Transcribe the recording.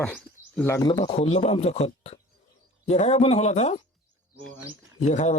लागलं बा, खोललं बा आमचं खत. एक आहे का पण खोलाचा? एक आहे.